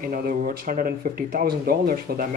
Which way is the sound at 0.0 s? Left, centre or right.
Right.